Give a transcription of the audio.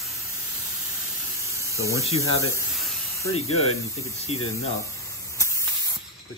So once you have it pretty good and you think it's heated enough, put